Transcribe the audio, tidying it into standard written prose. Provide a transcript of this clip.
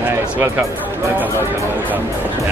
Nice. Welcome. Welcome, welcome, welcome.